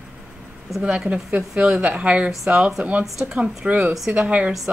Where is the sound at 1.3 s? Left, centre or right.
Right.